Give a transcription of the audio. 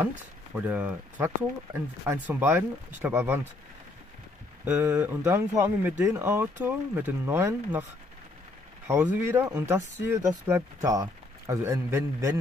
Oder Traktor, eins von beiden, ich glaube Avant. Und dann fahren wir mit dem Auto, mit dem neuen, nach Hause wieder und das hier, das bleibt da. Also wenn